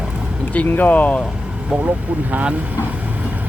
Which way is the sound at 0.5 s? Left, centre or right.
Left.